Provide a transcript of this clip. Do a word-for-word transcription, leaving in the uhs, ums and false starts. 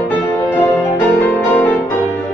(no speech)